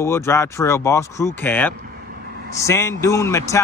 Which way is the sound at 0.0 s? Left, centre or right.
Centre.